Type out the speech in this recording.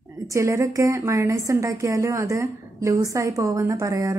ചിലരൊക്കെ മയോണൈസ് ഉണ്ടാക്കിയാലും അത് ലൂസായി പോവെന്ന് പറയാറുണ്ട്.